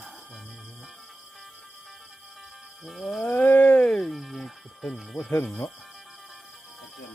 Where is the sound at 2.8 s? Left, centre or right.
Centre.